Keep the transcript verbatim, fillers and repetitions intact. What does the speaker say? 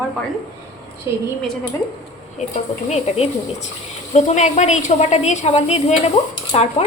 করেন সেই দিয়েই মেজে নেবেন। এরপর প্রথমে এটা দিয়ে ধুয়ে নিচ্ছি। প্রথমে একবার এই ছোবাটা দিয়ে সাবান দিয়ে ধুয়ে নেব, তারপর।